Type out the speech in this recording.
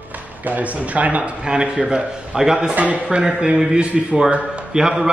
Guys, I'm trying not to panic here, but I got this little printer thing we've used before. If you have the